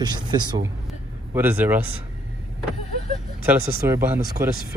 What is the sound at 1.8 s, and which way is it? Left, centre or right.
Speech, right.